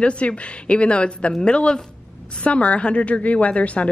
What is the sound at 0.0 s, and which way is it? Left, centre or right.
A woman's voice, left.